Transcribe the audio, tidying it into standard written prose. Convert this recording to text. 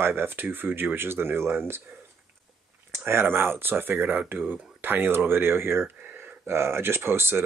F2 Fuji, which is the new lens. I had them out, so I figured I would do a tiny little video here. I just posted.